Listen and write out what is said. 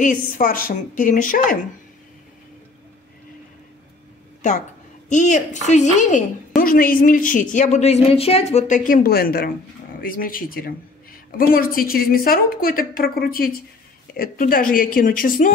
Рис с фаршем перемешаем. Так, и всю зелень нужно измельчить. Я буду измельчать вот таким блендером, измельчителем. Вы можете через мясорубку это прокрутить. Туда же я кину чеснок.